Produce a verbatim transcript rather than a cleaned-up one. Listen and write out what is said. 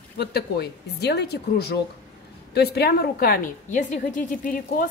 Вот такой. Сделайте кружок. То есть прямо руками. Если хотите перекос,